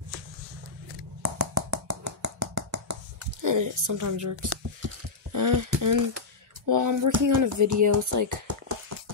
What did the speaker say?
And it sometimes works. And while I'm working on a video, it's like